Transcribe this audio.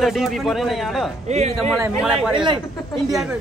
डिबी परेन यहाँबाट? डिबी त मलाई परेको। इन्डियाको।